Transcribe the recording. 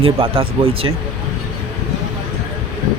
বাতাস বইছে।